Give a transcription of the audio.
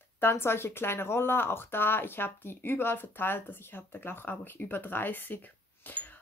Dann solche kleine Roller, auch da, ich habe die überall verteilt, also ich habe da glaube ich über 30.